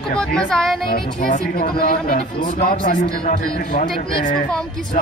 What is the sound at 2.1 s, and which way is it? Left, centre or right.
Speech, left.